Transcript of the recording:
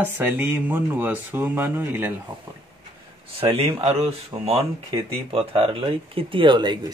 সালিমুন ওয়া সুমানু ইলাল হকল। সলিম আৰু সুমন খেতি পথাৰলৈ কেতিয়া ওলাই গৈছে?